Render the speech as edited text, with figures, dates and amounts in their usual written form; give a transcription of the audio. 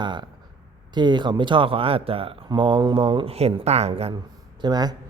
ที่เขาไม่ชอบเขาอาจจะมองเห็นต่างกันใช่ไหม